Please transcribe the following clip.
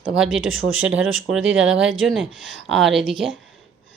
তো ভাবছি একটু সর্ষে ঢেঁড়স করে দিই দাদাভাইয়ের জন্যে। আর এদিকে।